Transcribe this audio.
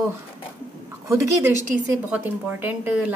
खुद की दृष्टि से बहुत इम्पोर्टेंट।